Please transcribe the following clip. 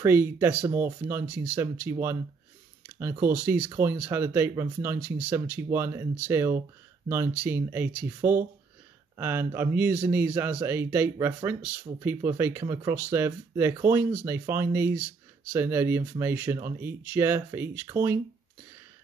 Pre-decimal for 1971. And of course, these coins had a date run from 1971 until 1984. And I'm using these as a date reference for people if they come across their coins and they find these, so they know the information on each year for each coin.